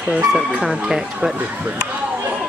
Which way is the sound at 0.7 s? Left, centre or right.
Centre.